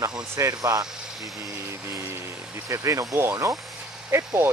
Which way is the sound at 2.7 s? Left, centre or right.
Right.